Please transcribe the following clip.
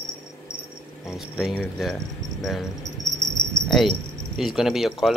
And he's playing with the bell. Hey, this is gonna be your collar.